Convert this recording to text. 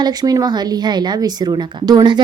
महालक्ष्मी नमः लिहायला विसरू नका. 2000.